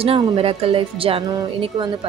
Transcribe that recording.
நான் உங்கள் miracle life Janu. இன்றைக்கி வந்து.